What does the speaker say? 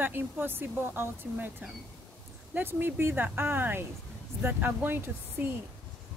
The impossible ultimatum. Let me be the eyes that are going to see.